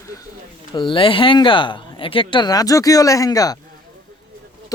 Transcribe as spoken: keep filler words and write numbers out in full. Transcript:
লেহেঙ্গা, এক একটা রাজকীয় লেহেঙ্গা।